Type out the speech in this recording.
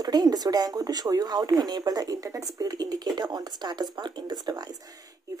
Today in this video I am going to show you how to enable the internet speed indicator on the status bar in this device. If